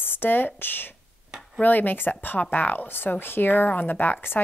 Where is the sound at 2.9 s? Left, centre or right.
Left.